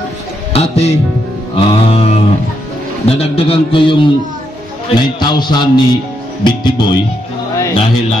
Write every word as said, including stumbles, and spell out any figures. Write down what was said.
Ate, ah, dadagdagan ko yung nine thousand ni Binti Boy dahil